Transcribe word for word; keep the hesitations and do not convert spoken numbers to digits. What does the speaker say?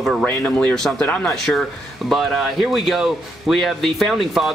Randomly or something. I'm not sure, but uh, here we go. We have the Founding Father.